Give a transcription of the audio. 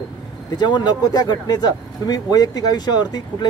त्याच्यामुळे नको त्या घटनेचा तुम्ही वैयक्तिक आयुष्यावरती कुठल्याही.